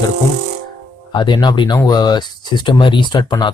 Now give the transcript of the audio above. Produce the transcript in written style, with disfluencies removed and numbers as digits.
இருக்கும். அது என்ன அப்படின்னா உங்கள் சிஸ்டமை ரீஸ்டார்ட் பண்ணால்.